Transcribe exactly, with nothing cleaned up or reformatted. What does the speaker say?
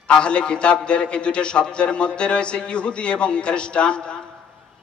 আহলে কিতাবদের এই দুটো শব্দের মধ্যে রয়েছে ইহুদি এবং খ্রিস্টান।